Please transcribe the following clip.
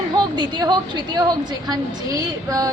হোক, দ্বিতীয় হোক, তৃতীয় হোক, যেখান যে।